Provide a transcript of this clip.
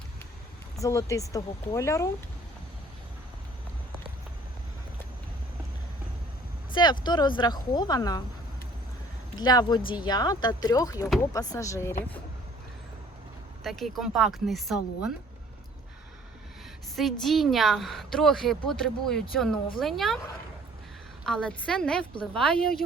Золотистого кольору. Це авто розраховано для водія та трьох його пасажирів. Такий компактний салон. Сидіння трохи потребують оновлення, але це не впливає.